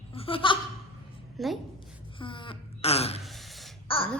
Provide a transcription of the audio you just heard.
નહીં?